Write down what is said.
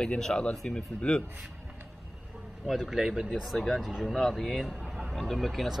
يدير ان شاء الله ال fumé في ال bleu. وهذوك اللعيبات ديال الصيغان تيجيو ناضيين، عندهم ماكينة.